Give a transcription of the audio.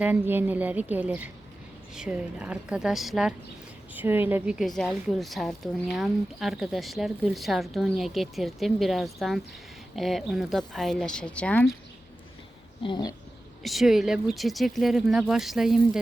Yenileri gelir. Şöyle arkadaşlar. Şöyle bir güzel gül sardunyam. Arkadaşlar, gül sardunya getirdim. Birazdan onu da paylaşacağım. Şöyle bu çiçeklerimle başlayayım dedim.